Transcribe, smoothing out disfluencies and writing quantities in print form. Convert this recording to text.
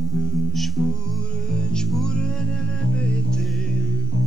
Spuren, Spuren.